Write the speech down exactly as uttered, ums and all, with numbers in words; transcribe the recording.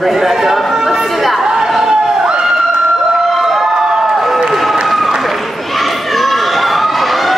Bring it back up. Let's do that.